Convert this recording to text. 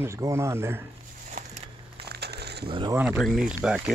Is going on there. But I want to bring these back in.